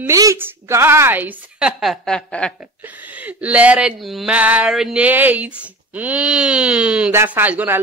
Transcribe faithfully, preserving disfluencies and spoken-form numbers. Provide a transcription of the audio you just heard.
Meat, guys. Let it marinate. Mmm, that's how it's gonna.